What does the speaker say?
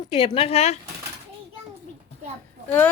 เก็บนะคะ เอ